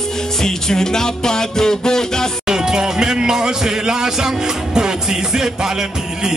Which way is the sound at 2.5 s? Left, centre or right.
Centre.